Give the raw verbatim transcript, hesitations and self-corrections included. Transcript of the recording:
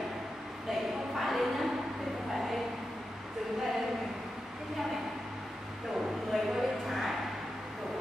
Đẩy hông phải lên nhá, đẩy hông phải lên, dừng tay lên mình. Tiếp theo này, đổ người qua bên trái, đổ.